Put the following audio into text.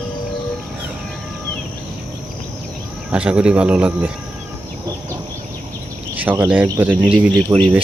আশা করি ভালো লাগবে। সকালে একবারে নিরিবিলি পরিবেশ।